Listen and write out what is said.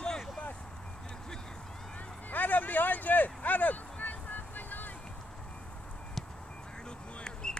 Adam behind you! Adam!